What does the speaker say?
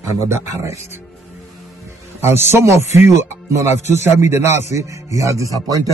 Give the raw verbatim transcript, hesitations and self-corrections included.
Another arrest. And some of you nọ na social media now say he has disappointed.